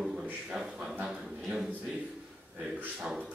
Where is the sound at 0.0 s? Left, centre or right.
Centre.